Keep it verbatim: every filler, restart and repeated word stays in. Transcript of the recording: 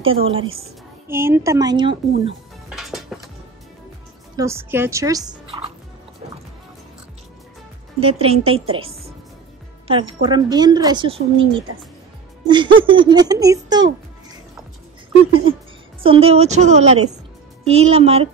Dólares en tamaño uno. Los Skechers de treinta y tres. Para que corran bien recios sus niñitas. Vean esto. Son de ocho dólares. Y la marca